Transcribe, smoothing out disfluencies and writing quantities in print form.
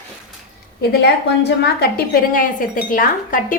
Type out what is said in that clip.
இதில் கொஞ்சமாக கட்டி பெருங்காயம் சேர்த்துக்கலாம். கட்டி